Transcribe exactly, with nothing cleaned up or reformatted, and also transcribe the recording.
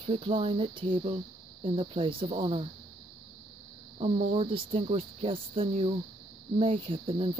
Recline at table in the place of honor. A more distinguished guest than you may have been invited.